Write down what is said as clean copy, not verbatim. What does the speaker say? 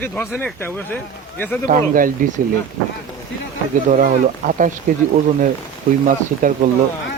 Tangail DC lake থেকে ধরা হলো 28 কেজি ওজনের রুই মাছ শিকার করলো।